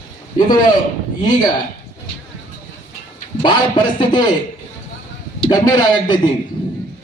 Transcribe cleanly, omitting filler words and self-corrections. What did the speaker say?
ಇದು ಈಗ ಬಹಳ ಪರಿಸ್ಥಿತಿ ಗಂಭೀರ ಆಗತೈತಿ.